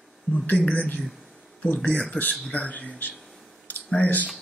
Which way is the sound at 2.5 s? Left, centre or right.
Left.